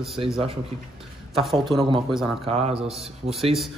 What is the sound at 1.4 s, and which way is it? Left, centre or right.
Speech, centre.